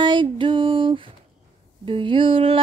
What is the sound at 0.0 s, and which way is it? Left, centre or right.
Music, centre.